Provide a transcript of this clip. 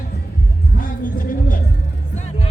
ข้างหนึ่งจะเป็นน้ำเงิน